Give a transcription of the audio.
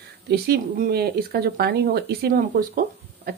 तो इसी में इसका जो पानी होगा इसी में हमको इसको